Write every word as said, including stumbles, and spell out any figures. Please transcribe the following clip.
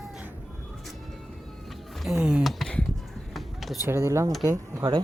তো ছেড়ে দিলাম ওকে ঘরে।